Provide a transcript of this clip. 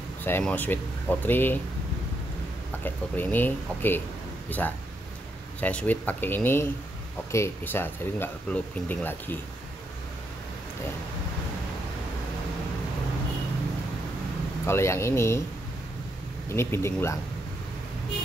Saya mau switch O3 pakai kopling ini, oke, bisa. Saya switch pakai ini, oke, bisa. Jadi nggak perlu binding lagi ya. Kalau yang ini binding ulang.